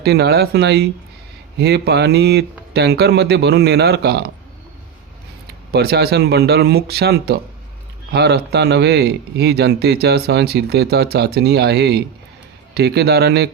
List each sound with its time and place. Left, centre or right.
0.0 s speech: right
5.7 s speech: right